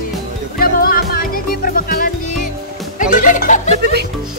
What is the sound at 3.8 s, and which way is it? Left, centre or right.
Speech, right.